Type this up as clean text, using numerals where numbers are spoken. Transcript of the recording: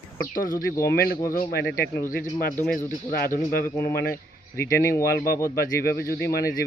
তো যদি গভর্নমেন্ট কোনো মানে টেকনোলজির মাধ্যমে যদি কোনো আধুনিকভাবে কোনো মানে রিটার্নিং ওয়াল বাবদ বা যেভাবে যদি মানে।